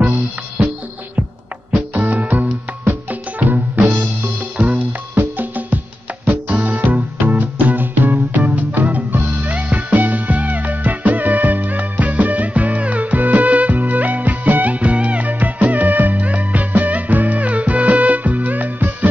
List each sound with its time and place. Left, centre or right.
1.7 s music: right
5.1 s music: right